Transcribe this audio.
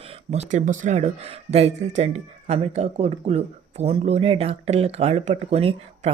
ముసలాడు దయతలచండి. అమెరికా కొడుకులు ఫోన్లోనే డాక్టర్ల కాళ్ళు పట్టుకొని.